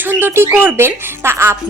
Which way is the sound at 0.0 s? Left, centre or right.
Right.